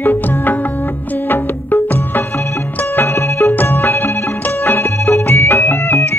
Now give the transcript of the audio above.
காத்து.